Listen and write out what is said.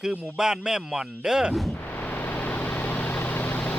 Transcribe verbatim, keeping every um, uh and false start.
คือหมู่บ้านแม่หม่อนเด้อ